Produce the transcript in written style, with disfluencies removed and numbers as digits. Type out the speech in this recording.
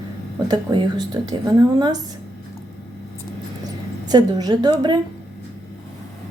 Отакої густоти вона у нас. Це дуже добре.